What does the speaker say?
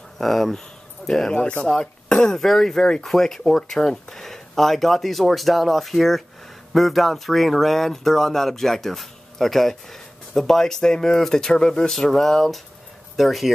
Yeah, more to come. Very, very quick orc turn. I got these orcs down off here, moved down 3 and ran. They're on that objective. Okay. The bikes, they moved, they turbo boosted around. They're here.